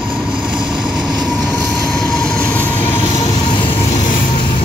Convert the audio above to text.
(no speech)